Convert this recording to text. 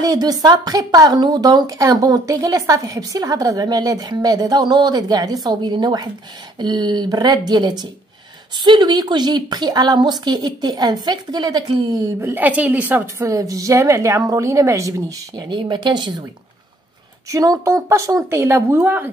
De ça, prépare-nous donc un bon thé. قال لي صافي حبسي الهضرة زعما على هاد حماد هذا ونوضي تقعدي صوبي لنا واحد البراد ديال اتاي. Celui que j'ai pris à la mosquée était infect. قال هذاك الاتاي اللي شربت في الجامع اللي عمرو لينا ما عجبنيش، يعني ما كانش زوين. Tu n'entends pas chanter la bouilloire.